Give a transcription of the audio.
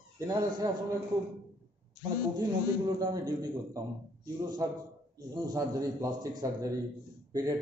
এনআরএসে আসলে খুব মানে কঠিন ওটিগুলোতে আমি ডিউটি করতাম। Uro surgery, plastic surgery,.